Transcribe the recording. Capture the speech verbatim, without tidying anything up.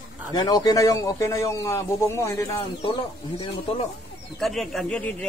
Yan, okay na yung okay na yung ah, bubong mo, hindi na tulo, hindi na motulo. Kadret, andiri.